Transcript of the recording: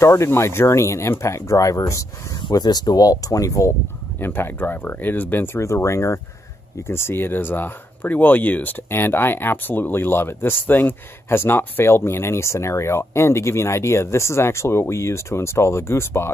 Started my journey in impact drivers with this DeWalt 20 volt impact driver. It has been through the ringer. You can see it is pretty well used, and I absolutely love it. This thing has not failed me in any scenario. And to give you an idea, this is actually what we use to install the Goosebox.